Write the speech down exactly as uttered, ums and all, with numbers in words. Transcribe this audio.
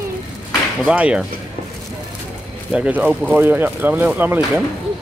Een waaier. Ja, ik kan ze opengooien. Ja, laat maar, laat maar liggen.